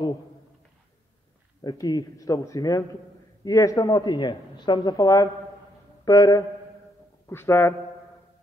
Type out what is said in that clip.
Aqui estabelecimento. E esta motinha, estamos a falar para custar